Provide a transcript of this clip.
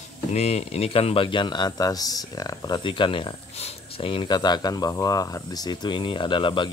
Ini kan bagian atas ya, perhatikan ya. Saya ingin katakan bahwa harddisk itu ini adalah bagian.